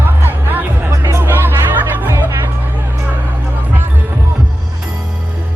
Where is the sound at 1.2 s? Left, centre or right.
Right.